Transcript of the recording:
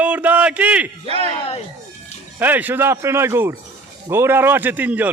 গৌর দা কি? এই শুধু আপনি নয়, গৌর গৌর আরো আছে তিনজন।